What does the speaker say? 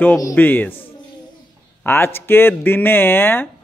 24। আজকের দিনে।